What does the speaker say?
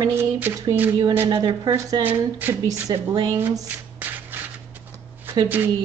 Between you and another person, could be siblings, could be